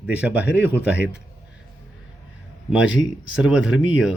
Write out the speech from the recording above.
देशाबाहेरही होत आहेत. माझी सर्वधर्मीय.